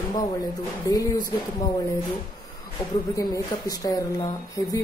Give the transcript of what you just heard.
ತುಂಬ ಒಳ್ಳೆಯದು, ಡೈಲಿ ಯೂಸ್ಗೆ ತುಂಬ ಒಳ್ಳೆಯದು. ಒಬ್ರೊಬ್ರಿಗೆ ಮೇಕಪ್ ಇಷ್ಟ ಇರಲ್ಲ, ಹೆವಿ.